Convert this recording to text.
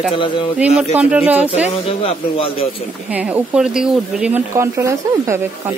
Remote কন্ট্রোলও আছে, আপনার ওয়াল দেওয়া চলবে। হ্যাঁ, উপরের দিকে উঠবে, রিমোট কন্ট্রোল আছে, ওইভাবে।